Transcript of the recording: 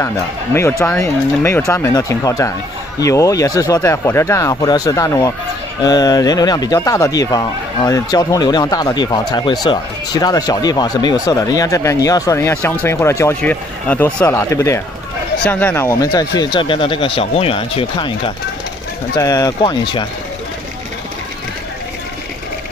的，没有专门的停靠站，有也是说在火车站或者是那种人流量比较大的地方啊，交通流量大的地方才会设，其他的小地方是没有设的。人家这边你要说人家乡村或者郊区啊，都设了，对不对？现在呢，我们再去这边的这个小公园去看一看，再逛一圈。